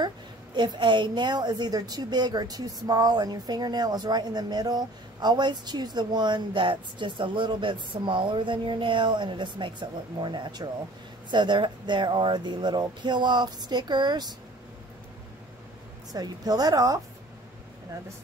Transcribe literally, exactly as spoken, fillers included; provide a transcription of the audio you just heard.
If a nail is either too big or too small and your fingernail is right in the middle, always choose the one that's just a little bit smaller than your nail, and it just makes it look more natural. So there, there are the little peel off stickers. So you peel that off, and I just